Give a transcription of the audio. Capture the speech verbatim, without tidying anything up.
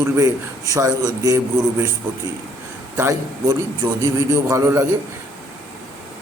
তুলবে স্বয়ং দেবগুরু বৃহস্পতি। তাই বলি, যদি ভিডিও ভালো লাগে।